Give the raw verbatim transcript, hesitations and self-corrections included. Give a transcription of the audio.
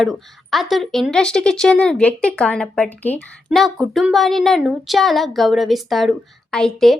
అతడు ఇండస్ట్రీకి చెందిన వ్యక్తి కానప్పటికీ నా కుటుంబాన్ని నన్ను చాలా గౌరవిస్తాడు. అయితే.